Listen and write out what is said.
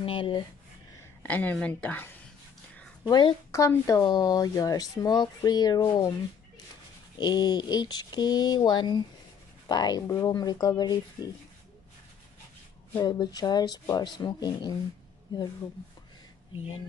Nel. Ano naman to? Welcome to your smoke-free room. A HK 15 room recovery fee will be charged for smoking in your room. Ayan.